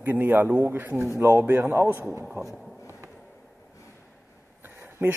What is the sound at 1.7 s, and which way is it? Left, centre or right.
Speech, right.